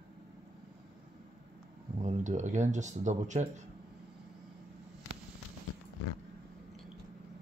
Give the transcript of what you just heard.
I'm going to do it again just to double check.